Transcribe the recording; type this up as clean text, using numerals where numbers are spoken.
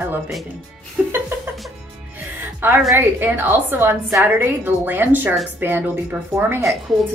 I love bacon. All right, and also on Saturday, the Landsharkz Band will be performing at Cool to